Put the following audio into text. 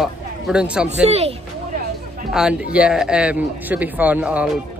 We're doing something. And yeah, should be fun. I'll